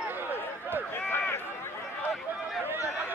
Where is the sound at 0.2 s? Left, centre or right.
Right.